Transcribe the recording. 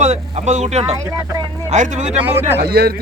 50 കൂട്ടിയുണ്ടോ? 1350 കൂട്ടിയുണ്ടോ?